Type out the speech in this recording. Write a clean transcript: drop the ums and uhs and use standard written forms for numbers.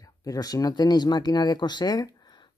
Pero si no tenéis máquina de coser,